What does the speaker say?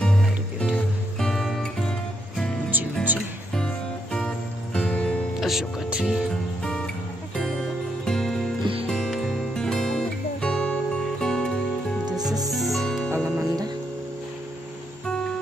Very beautiful. ऊंची ऊंची Ashoka tree. This is Allamanda.